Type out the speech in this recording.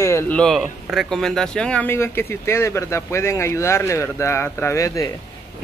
La recomendación, amigos, es que si ustedes, ¿verdad?, pueden ayudarle, ¿verdad?, a través de